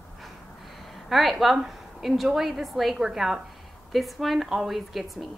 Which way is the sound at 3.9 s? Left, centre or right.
Centre.